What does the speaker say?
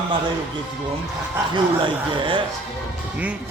말이야, 여기 지금. 비올라 이게. 응?